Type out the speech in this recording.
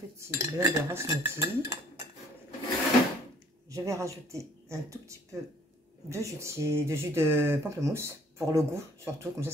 Petit blender à smoothie. Je vais rajouter un tout petit peu de jus de pamplemousse pour le goût surtout, comme ça.